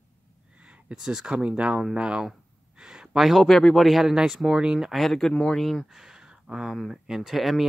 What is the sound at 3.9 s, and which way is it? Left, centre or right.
Speech, centre.